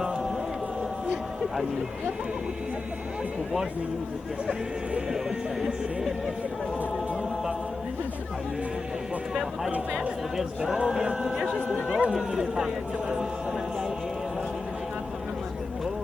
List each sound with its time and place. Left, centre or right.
9.3 s speech: centre
9.7 s speech: right
10.3 s speech: centre